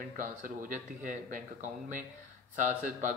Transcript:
Transfer हो जाती है बैंक अकाउंट में। साथ साथ।